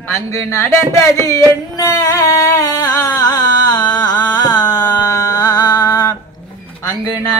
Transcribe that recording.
அங்கு நடந்தது என்ன? அங்கு.